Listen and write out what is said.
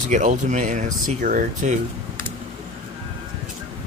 To get Ultimate and a Secret Rare too.